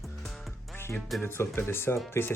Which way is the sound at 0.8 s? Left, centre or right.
Left.